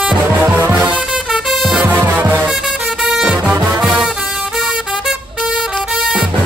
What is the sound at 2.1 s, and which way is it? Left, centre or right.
Music, right.